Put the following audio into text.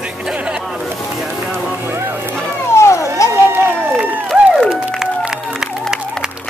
Yeah, it's got a long way to go. Yeah. Woo!